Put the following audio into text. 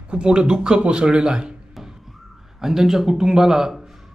खूप मोठं दुःख कोसळलेलं आहे आणि त्यांच्या कुटुंबाला.